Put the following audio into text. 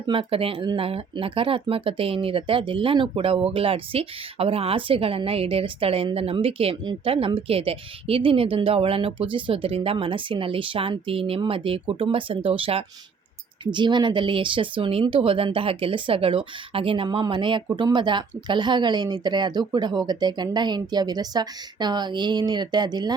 ನಕಾರಾತ್ಮಕತೆ ಏನಿರುತ್ತೆ ಅದೆಲ್ಲನೂ ಕೂಡ ಹೋಗಲಾಡಿಸಿ ಅವರ ಆಸೆಗಳನ್ನು ಈಡೇರಿಸ್ತಾಳೆ ಎಂದ ನಂಬಿಕೆ ಇದೆ. ಈ ದಿನದಂದು ಅವಳನ್ನು ಪೂಜಿಸೋದ್ರಿಂದ ಮನಸ್ಸಿನಲ್ಲಿ ಶಾಂತಿ, ನೆಮ್ಮದಿ, ಕುಟುಂಬ ಸಂತೋಷ, ಜೀವನದಲ್ಲಿ ಯಶಸ್ಸು, ನಿಂತು ಹೋದಂತಹ ಕೆಲಸಗಳು, ಹಾಗೆ ನಮ್ಮ ಮನೆಯ ಕುಟುಂಬದ ಕಲಹಗಳೇನಿದ್ದರೆ ಅದು ಕೂಡ ಹೋಗುತ್ತೆ. ಗಂಡ ಹೆಂಡತಿಯ ವಿರಸ ಏನಿರುತ್ತೆ ಅದೆಲ್ಲ.